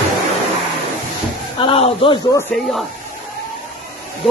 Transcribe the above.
Olha lá, ó, dois doces aí, ó.